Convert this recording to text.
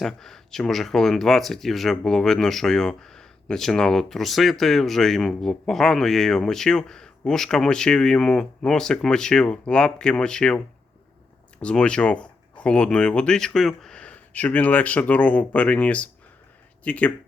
Чи може хвилин 20, і вже було видно, що його починало трусити, вже йому було погано, я його мочив, вушка мочив йому, носик мочив, лапки мочив, змочував холодною водичкою, щоб він легше дорогу переніс. Тільки